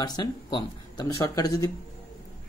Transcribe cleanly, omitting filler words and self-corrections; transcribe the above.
Percent কম। তো আমরা শর্টকাটে যদি